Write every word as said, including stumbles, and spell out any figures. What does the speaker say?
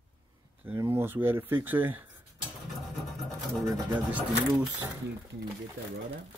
Tenemos, we gotta fix it. Already got this thing loose. Can you, can you get that rod out?